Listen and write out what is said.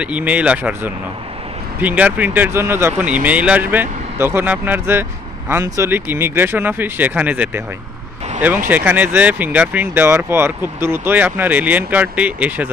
Email আসার জন্য। ফিঙ্গারপ্রিন্টের জন্য যখন ইমেইল আসবে তখন আপনার যে আঞ্চলিক ইমিগ্রেশন অফিস সেখানে যেতে হয় এবং সেখানে যে ফিঙ্গারপ্রিন্ট দেওয়ার পর খুব দ্রুতই আপনার এলিয়েন কার্ডটি এসে যায়।